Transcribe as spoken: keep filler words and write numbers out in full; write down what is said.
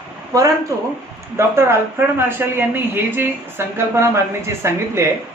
परंतु doctor Alfred marshal यांनी ही जी संकल्पना मागणीची सांगितली आहे.